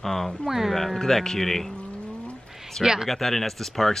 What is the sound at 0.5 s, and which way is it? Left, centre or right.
Speech, centre.